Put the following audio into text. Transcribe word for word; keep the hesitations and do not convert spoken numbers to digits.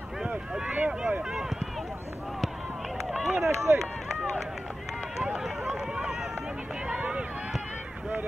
Good. Open out, Raya. Come on, Ashley. Good.